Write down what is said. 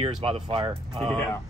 Years by the fire. Yeah.